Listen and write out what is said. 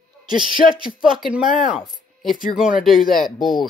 Just shut your fucking mouth if you're going to do that bullshit.